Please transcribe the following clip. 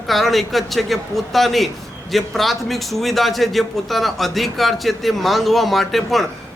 કારણ એક જ છે કે પોતાની જે પ્રાથમિક સુવિધા છે, જે પોતાના અધિકાર છે તે માંગવા માટે પણ.